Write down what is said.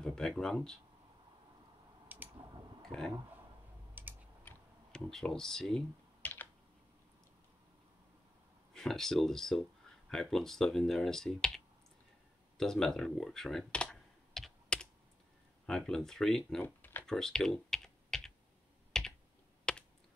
A background. Okay. Control C. There's still Hypalon stuff in there, I see. Doesn't matter, it works, right? Hypalon 3, nope, first kill.